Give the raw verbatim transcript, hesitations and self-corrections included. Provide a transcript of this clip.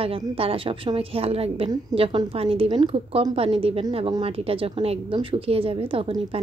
লাগান তারা সবসময় খেয়াল রাখবেন, যখন পানি দিবেন খুব কম পানি দিবেন এবং মাটিটা যখন একদম শুকিয়ে যাবে তখনই পানি।